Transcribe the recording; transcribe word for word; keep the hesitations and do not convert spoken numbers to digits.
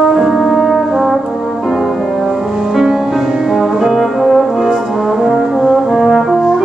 (no speech)